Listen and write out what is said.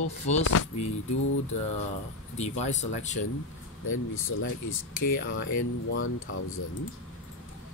First we do the device selection, then we select is KRN 1000.